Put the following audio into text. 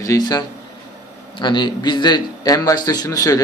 Yüzeysel. Hani biz de en başta şunu söyleyelim.